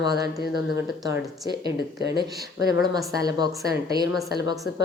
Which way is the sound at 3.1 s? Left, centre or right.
Centre.